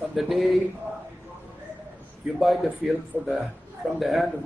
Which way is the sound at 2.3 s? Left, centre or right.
Centre.